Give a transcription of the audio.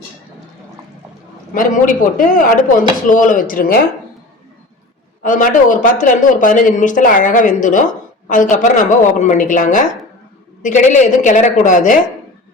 இது மாதிரி மூடி போட்டு அடுப்பை வந்து ஸ்லோவில் வச்சுருங்க. அது மட்டும் ஒரு 10லேருந்து ஒரு 15 நிமிஷத்தில் அழகாக வெந்துடும். அதுக்கப்புறம் நம்ம ஓப்பன் பண்ணிக்கலாங்க. இதுக்கிடையில் எதுவும் கிளறக்கூடாது.